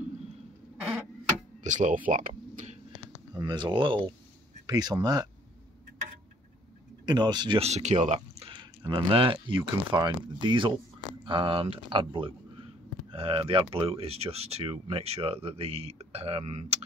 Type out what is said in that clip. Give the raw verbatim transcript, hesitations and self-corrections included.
This little flap, and there's a little piece on that in order to just secure that. And then there you can find the diesel and AdBlue. Uh, the AdBlue is just to make sure that the um,